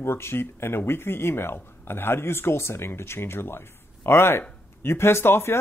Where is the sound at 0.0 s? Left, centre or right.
Left.